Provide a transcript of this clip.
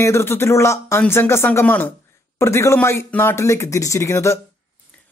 നേതൃത്വത്തിലുള്ള അഞ്ചംഗ സംഘമാണ് പ്രതികളുമായി നാട്ടിലേക്ക് തിരിച്ചിരിക്കുന്നത്.